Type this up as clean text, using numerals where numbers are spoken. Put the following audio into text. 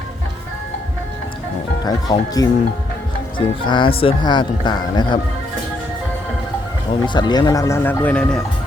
โอ้ขายของกิน สินค้าเสื้อผ้าต่างๆนะครับ โอ้มีสัตว์เลี้ยงน่ารักน่ารักด้วยนะเนี่ย